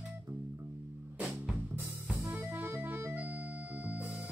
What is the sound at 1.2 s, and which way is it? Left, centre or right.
Music, centre.